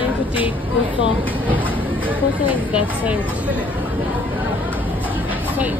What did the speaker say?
To take Croissant. Croissant is that side. Side.